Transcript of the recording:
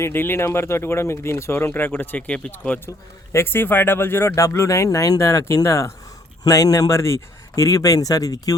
Delhi number తోటి కూడా మీకు దీని షోరూమ్ ట్రాక్ కూడా చెక్ చేయించుకోవచ్చు. XC 500 W9 9 ధర కింద 9 నెంబర్ది ఇరిగిపోయింది సార్. ఇది.